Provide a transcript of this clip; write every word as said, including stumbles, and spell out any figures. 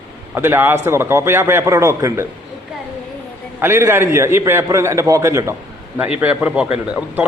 അത് ലാസ്റ്റ് തുറക്കാം. അപ്പോൾ ഞാൻ പേപ്പർ ഇവിടെ വെക്കുന്നുണ്ട്. അല്ലെങ്കിൽ ഒരു കാര്യം ചെയ്യാം, ഈ പേപ്പർ എന്റെ പോക്കറ്റിലിട്ടോ. എന്നാ ഈ പേപ്പർ പോക്കറ്റിലിട്ട്. അപ്പൊ.